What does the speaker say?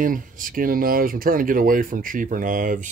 Skinning knives. I'm trying to get away from cheaper knives.